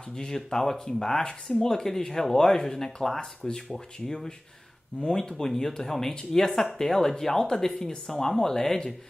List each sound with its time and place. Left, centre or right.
0.1 s speech: centre